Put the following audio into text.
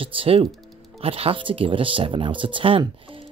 2? I'd have to give it a 7 out of 10.